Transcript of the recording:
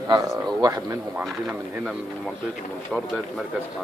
واحد منهم عندنا من هنا من منطقة المنشار دايرة مركز.